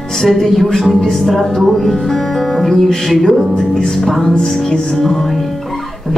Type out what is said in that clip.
С этой южной пестротой в них живет испанский зной.